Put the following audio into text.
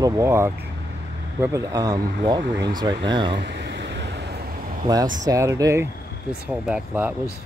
Little walk. We're up at Walgreens right now. Last Saturday, this whole back lot was